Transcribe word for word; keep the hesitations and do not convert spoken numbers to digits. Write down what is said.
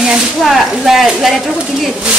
Imeandikwa yualetwa huko Kilifi.